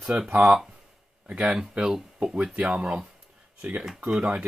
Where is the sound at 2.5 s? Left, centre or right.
Centre.